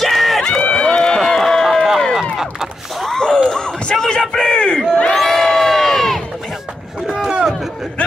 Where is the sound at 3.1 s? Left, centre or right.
Left.